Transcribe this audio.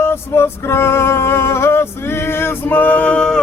Воскрес із